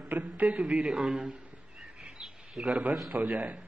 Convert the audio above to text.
प्रत्येक वीर्याणु गर्भस्थ हो जाए।